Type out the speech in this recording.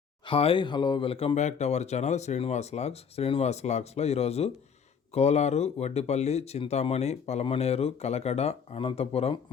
Hi, hello, welcome back to our channel Srinivas vlogs. Srinivas లాగ్స్లో ఈరోజు కోలారు, వడ్డిపల్లి, చింతామణి, పలమనేరు, కలకడ, అనంతపురం.